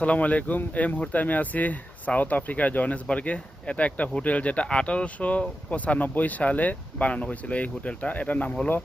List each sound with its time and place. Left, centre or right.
0.0 s speech: left